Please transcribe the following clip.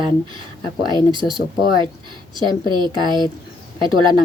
Ako ay nagsusupport. Siyempre, kahit wala nang